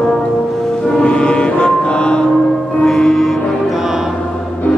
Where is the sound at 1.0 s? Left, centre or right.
Left.